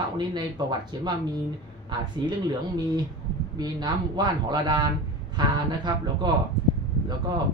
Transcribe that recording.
องค์นี้ในประวัติเขียนว่ามีสีเหลืองๆมีน้ำว่านหรดานทานะครับ แล้วก็